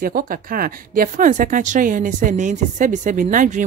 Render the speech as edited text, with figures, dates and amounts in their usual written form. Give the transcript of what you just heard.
Yɛkɔ kaka a, deɛ fans ɛka kyerɛ yɛn ne sɛ ne nti sɛbisɛbi n'adwene.